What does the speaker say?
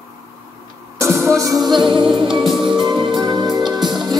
Vou chover.